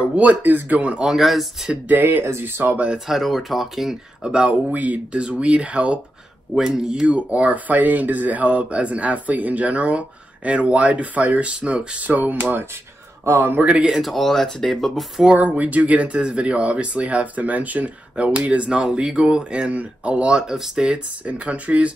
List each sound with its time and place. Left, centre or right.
0.1 s speech: right
0.7 s speech: right
1.0 s speech: centre
1.9 s speech: right
3.1 s speech: centre
4.2 s speech: centre
4.5 s speech: right
6.5 s speech: centre; by 12.6 s right
13.2 s speech: right
13.7 s speech: right
13.9 s speech: centre
15.3 s speech: right